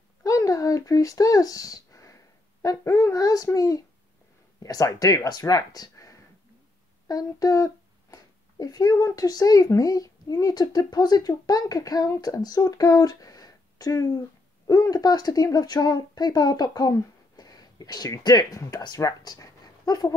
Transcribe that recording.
I'm the High Priestess. And Oom has me. Yes, I do, that's right. And, if you want to save me, you need to deposit your bank account and sort code to oomthebastarddemonlovechild, paypal.com. Yes, you do. That's right.